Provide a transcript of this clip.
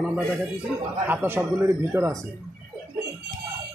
আমরা দেখাচ্ছি হাতা সবগুলোর ভিতর আছে।